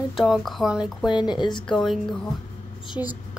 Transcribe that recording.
My dog Harley Quinn is going, she's